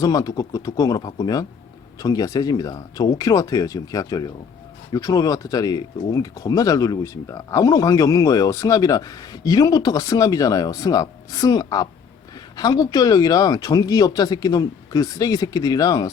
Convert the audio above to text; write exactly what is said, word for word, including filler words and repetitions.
버섯만 두껍, 두꺼운 거로 바꾸면 전기가 세집니다. 저 오 킬로와트예요, 지금 계약전력. 육천오백 와트짜리 오븐기 겁나 잘 돌리고 있습니다. 아무런 관계 없는 거예요. 승압이랑 이름부터가 승압이잖아요. 승압, 승압. 한국전력이랑 전기업자 새끼놈 그 쓰레기 새끼들이랑.